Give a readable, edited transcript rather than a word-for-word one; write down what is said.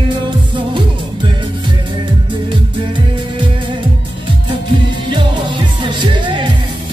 맹세했는데 다 필요 없어.